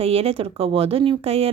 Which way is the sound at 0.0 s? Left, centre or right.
Right.